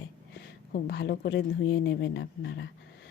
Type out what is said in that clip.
খুব ভালো করে ধুয়ে নেবেন আপনারা।